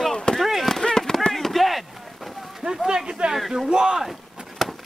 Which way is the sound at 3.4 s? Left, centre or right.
Centre.